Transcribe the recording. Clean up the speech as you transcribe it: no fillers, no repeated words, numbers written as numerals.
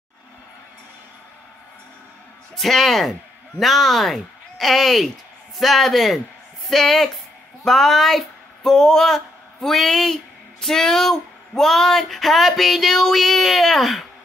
10, 9, 8, 7, 6, 5, 4, 3, 2, 1. Happy New Year!